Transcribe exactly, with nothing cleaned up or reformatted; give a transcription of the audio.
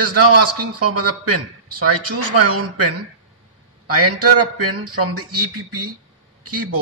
Is now asking for the PIN. So I choose my own PIN. I enter a PIN from the E P P keyboard.